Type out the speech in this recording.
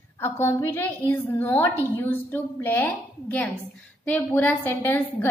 A computer is not used to play games. तो ये पूरा सेंटेंस।